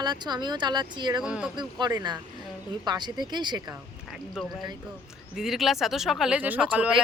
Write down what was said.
চালাচ্ছ, আমিও চালাচ্ছি, এরকম তো কেউ করে না। তুমি পাশে থেকেই শেখাও। একদম। এটাই তো। দিদির ক্লাস এত সকালে যে সকালবেলা।